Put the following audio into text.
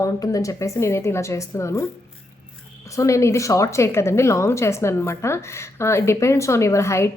బాగుంటుందని చెప్పేసి నేనైతే ఇలా చేస్తున్నాను. సో నేను ఇది షార్ట్ చేయట్లేదండి, లాంగ్ చేస్తున్నాను అనమాట. Depends on your height.